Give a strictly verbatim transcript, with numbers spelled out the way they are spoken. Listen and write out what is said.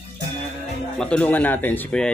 Matulungan natin si Kuya.